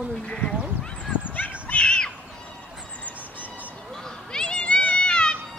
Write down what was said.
And the other one.